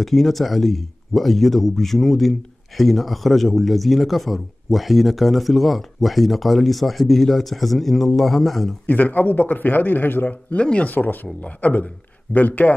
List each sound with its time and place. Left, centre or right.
0.0 s speech: centre
8.8 s a man's voice: left
10.6 s speech: left
10.9 s a man's voice: left